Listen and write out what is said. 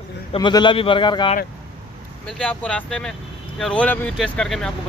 मतलब भी बर्गर खा रहे। मिलते हैं आपको रास्ते में, या रोल अभी टेस्ट करके मैं आपको।